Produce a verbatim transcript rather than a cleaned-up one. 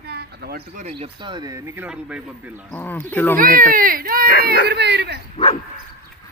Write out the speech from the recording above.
అట్లా పట్టుకో, నేను చెప్తాను. అది ఎన్ని కిలోమీటర్లు బైక్ పంపిల్లా? కిలోమీటర్.